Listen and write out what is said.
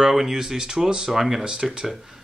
And use these tools, so I'm going to stick to